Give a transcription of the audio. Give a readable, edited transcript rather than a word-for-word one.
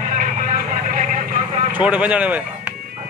چھوڑ ونڄݨے وے۔